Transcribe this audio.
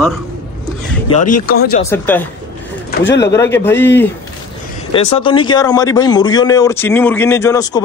यार ये कहाँ जा सकता है? मुझे लग रहा है कि भाई ऐसा तो नहीं कि यार हमारी भाई मुर्गियों ने और चीनी मुर्गी ने जो है ना उसको।